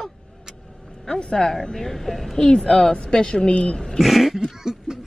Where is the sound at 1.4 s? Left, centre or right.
Left.